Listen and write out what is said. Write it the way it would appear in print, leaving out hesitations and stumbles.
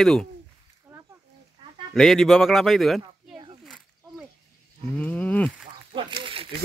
Itu. Lah ya di bawah kelapa itu kan? Iya, situ.